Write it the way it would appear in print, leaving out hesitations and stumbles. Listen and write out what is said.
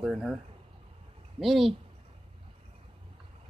Bothering her. Minnie!